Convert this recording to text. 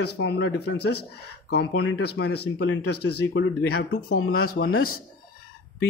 Formula differences, compound interest minus simple interest is equal to, we have two formulas. One is P.